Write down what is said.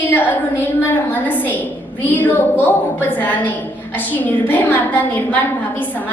अरु निर्मल मनसे वीरो को उपजाने, अशी निर्भय माता निर्माण व्हावी.